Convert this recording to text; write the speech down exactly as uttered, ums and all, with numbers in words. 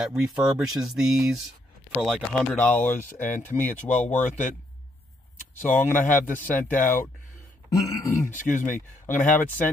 That refurbishes these for like a hundred dollars, and to me it's well worth it. So I'm gonna have this sent out. Excuse me. I'm gonna have it sent.